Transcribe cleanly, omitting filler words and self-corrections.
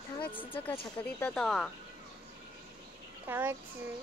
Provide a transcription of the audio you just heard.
他会吃这个巧克力豆豆啊？他会吃。